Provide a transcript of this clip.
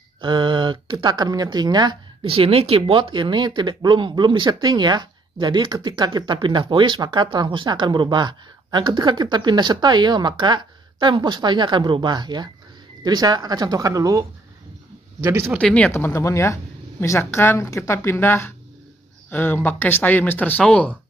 Kita akan menyetingnya. Di sini keyboard ini belum disetting ya. Jadi ketika kita pindah voice maka transpose-nya akan berubah. Dan ketika kita pindah style maka tempo stylenya akan berubah ya. Jadi saya akan contohkan dulu. Jadi seperti ini ya teman-teman ya. Misalkan kita pindah pakai style Mr. Soul.